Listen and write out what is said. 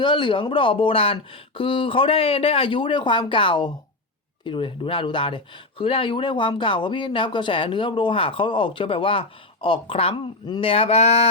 นื้อเหลืองหล่อโบราณ คือเขาได้อายุได้ความเก่า พี่ดูดิดูหน้าดูตาดิคือได้อายุได้ความเก่าครับพี่นะครับกระแสเนื้อโลหะเขาออกจะแบบว่าออกคล้ำนะครับ